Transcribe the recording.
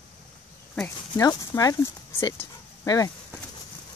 Ray. Nope, Riven. Sit. Ray Ray.